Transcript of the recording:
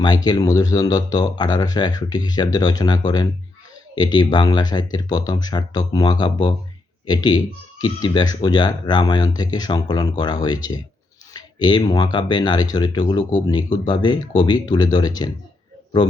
Michael Madhusudan Dutta 1861 খ্রিস্টাব্দে রচনা করেন। এটি বাংলা সাহিত্যের প্রথম সার্থক মহাকাব্য। এটি কৃত্তিবাস ওঝার রামায়ণ থেকে সংকলন করা হয়েছে। এই মহাকাব্যে নারী চরিত্রগুলো খুব নিখুঁতভাবে কবি তুলে ধরেছেন।